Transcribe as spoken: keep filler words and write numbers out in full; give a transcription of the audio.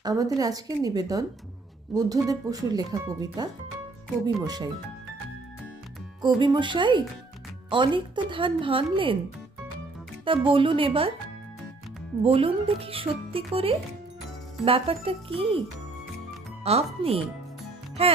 আমাদের আজকের নিবেদন বুদ্ধদেব বসুর লেখা কবিতা কবি মশাই। কবি মশাই, অনেক তো ধান ভানলেন, তা বলুন এবার, বলুন দেখি সত্যি করে ব্যাপারটা কি? আপনি? হ্যাঁ।